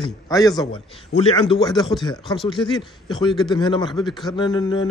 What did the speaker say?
هيا الزوالي، واللي عنده وحده اختها 35 يا خويا قدم هنا، مرحبا بك. خلينا.